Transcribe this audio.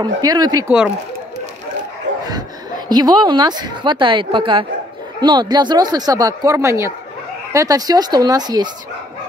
Первый прикорм. Его у нас хватает пока. Но для взрослых собак корма нет. Это все, что у нас есть.